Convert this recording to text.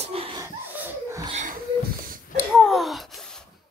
Oh.